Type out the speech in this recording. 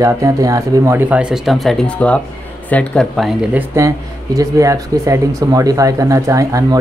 जाते हैं तो यहाँ से भी modify system settings को आप सेट कर पाएंगे। देखते हैं कि जिस भी ऐप्स की सेटिंग्स को मॉडिफाई करना चाहें,